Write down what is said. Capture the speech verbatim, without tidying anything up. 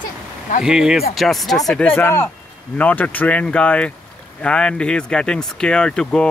He is just a citizen, not a trained guy, and he is getting scared to go.